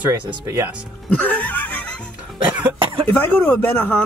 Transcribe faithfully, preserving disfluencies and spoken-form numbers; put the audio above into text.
It's racist, but yes. If I go to a Benihana